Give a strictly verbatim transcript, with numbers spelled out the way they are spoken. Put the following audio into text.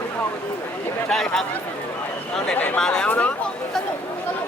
ใช่ครับ เอาไหนๆมาแล้วเนาะ สรุปสรุป